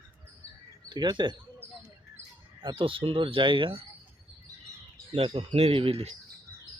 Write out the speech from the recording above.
ঠিক আছে, এত সুন্দর জায়গা দেখো, নিরিবিলি।